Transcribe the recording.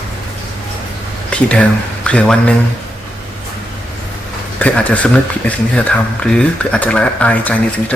ที่เดิมเผื่อวันหนึ่ง เธออาจจะสำนึกผิดในสิ่งที่เธอทำหรือเธออาจจะละอายใจในสิ่งที่เธอ